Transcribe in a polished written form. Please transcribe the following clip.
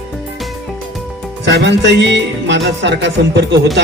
साहेबांचाही माझा सारखा संपर्क होता.